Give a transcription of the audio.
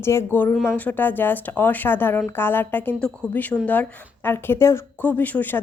যে গরুর মাংসটা জাস্ট অসাধারণ, কালারটা কিন্তু খুবই সুন্দর আর খেতেও খুবই সুস্বাদু।